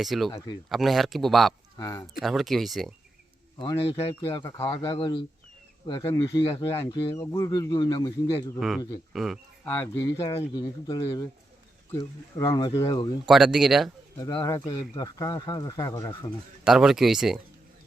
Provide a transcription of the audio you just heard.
আইছিল। আসিল। আপনি হ্যার কি বাপ? হ্যাঁ। তারপরে কি হয়েছে? অনেক সাইড একটা খাওয়া দাওয়া করি, ও একটা মেশিন আছে আনছে, ও গুরু টুরু দিব না, মেশিন দিয়ে আছে। আর জিনিস আর জিনিস চলে যাবে, রওনা হয়েছে যাবো কি। কয়টার দিকে এটা? এটা রাতে 10টা, 10:30, 11টার সময়। তারপরে কি হয়েছে?